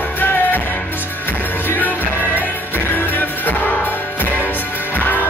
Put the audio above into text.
Things. You make beautiful things.